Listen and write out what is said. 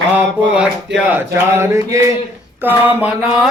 पाप अत्याचार के कामना।